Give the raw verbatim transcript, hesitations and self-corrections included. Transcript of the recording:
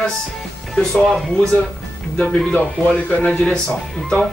O pessoal abusa da bebida alcoólica na direção. Então,